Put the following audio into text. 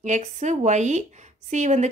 X, Y, C வந்து.